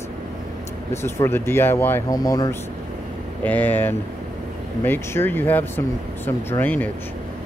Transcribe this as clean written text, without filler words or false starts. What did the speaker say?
This is for the DIY homeowners, and make sure you have some drainage.